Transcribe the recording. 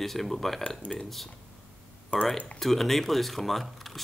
Disabled by admins. Alright, to enable this command,